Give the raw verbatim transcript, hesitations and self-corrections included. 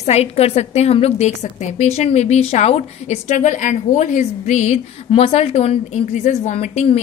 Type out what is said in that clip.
Site कर सकते हैं, हम लोग देख सकते हैं। Patient may be shout, struggle and hold his breath, muscle tone increases, vomiting.